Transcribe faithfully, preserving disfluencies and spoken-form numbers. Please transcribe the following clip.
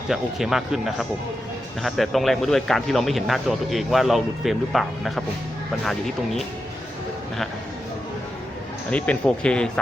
จะโอเคมากขึ้นนะครับผมนะฮะแต่ต้องแลกมาด้วยการที่เราไม่เห็นหน้าจอตัวเองว่าเราหลุดเฟรมหรือเปล่านะครับผมปัญหาอยู่ที่ตรงนี้ นะฮะ อันนี้เป็น โฟร์ เค